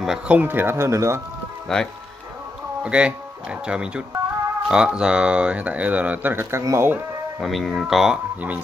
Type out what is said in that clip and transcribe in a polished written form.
Và không thể đắt hơn được nữa. Đấy. Ok, đấy, chờ mình chút. Đó, giờ hiện tại bây giờ là tất cả các mẫu mà mình có thì mình.